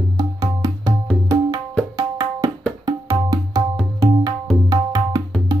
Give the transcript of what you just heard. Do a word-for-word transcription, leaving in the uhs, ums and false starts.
(no speech)